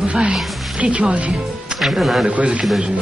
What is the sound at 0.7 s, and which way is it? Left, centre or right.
Speech, right.